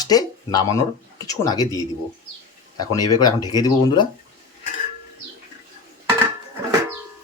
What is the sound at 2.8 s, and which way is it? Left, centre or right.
Speech, centre.